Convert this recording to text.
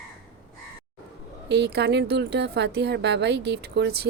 এই কানের দুলটা ফাতিহার বাবাই গিফট করেছিল।